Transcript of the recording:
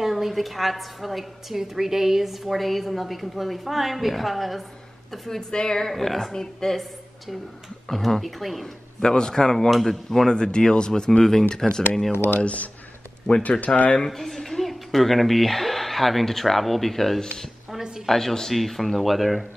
And leave the cats for like 2, 3 days, 4 days, and they'll be completely fine because the food's there. We just need this to be cleaned. That was kind of one of the deals with moving to Pennsylvania was winter time. Daisy, come here. We were going to be having to travel because, as you'll see from the weather,